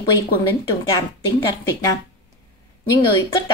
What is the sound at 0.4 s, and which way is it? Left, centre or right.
Speech, centre.